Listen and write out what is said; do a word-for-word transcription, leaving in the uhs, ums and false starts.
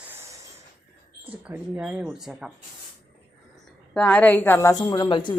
ഇച്ചിരി കടും ചായ കുടിച്ചേക്കാം. ഇതാരാ ഈ കടലാസും മുഴുവൻ വലിച്ചു?